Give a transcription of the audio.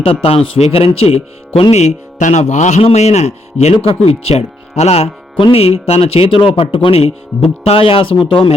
తాను స్వీకరించి కొన్ని తన వాహనమైన ఎలుకకు ఇచ్చాడు. అలా కొన్ని తన చేతిలో పట్టుకొని భుక్తాయాసముతో.